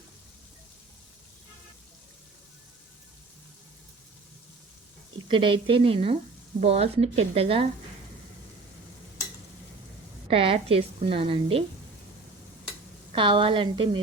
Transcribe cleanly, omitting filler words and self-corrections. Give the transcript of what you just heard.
ఇక్కడైతే నేను బాల్స్ని పెద్దగా తయారు చేసుకున్నానండి. కావాలంటే మీరు.